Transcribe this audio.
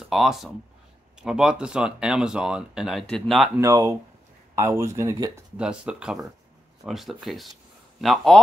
Awesome. I bought this on Amazon and I did not know I was going to get the slipcover or slipcase. Now, all